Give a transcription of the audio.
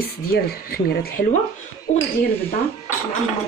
ديال خميره الحلوة، وغادي نبدا نعمر.